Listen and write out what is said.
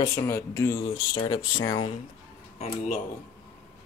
First I'm going to do startup sound on low.